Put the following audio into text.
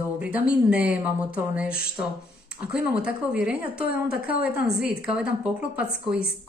Dobri, da mi nemamo to nešto. Ako imamo takva uvjerenja, to je onda kao jedan zid, kao jedan poklopac koji